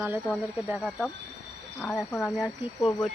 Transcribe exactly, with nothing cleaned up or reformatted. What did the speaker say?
নাহলে তোমাদেরকে দেখাতাম। আর এখন আমি আর কি করবো।